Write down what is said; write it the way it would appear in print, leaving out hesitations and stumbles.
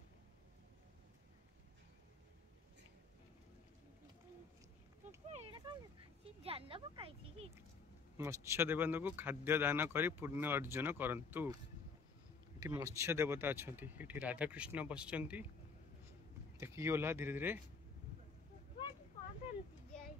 ଏଇଟା କଣ ଲେଖା ଜାଲ ପକାଇଛି କି? ମତ୍ସ୍ୟ ଦେବତାଙ୍କୁ ଖାଦ୍ୟ ଦାନ କରି ପୁଣ୍ୟ ଅର୍ଜନ କରନ୍ତୁ। ଏଠି ମତ୍ସ୍ୟ ଦେବତା ଅଛନ୍ତି। ଏଠି ରାଧାକୃଷ୍ଣ ବସିଛନ୍ତି। ଦେଖିକି ଓହ୍ଲା ଧୀରେ ଧୀରେ। କଣ ଏମିତି?